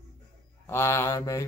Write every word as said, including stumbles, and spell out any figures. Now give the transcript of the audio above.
Uh,